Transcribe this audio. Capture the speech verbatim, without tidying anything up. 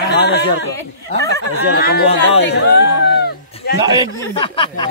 No, no es cierto. ¿Ah? Es cierto, con vos andaba, dice. No,